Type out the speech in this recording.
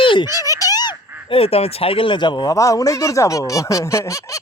এই তো আমি সাইকেল নিয়ে যাবো বাবা, অনেক দূর যাবো।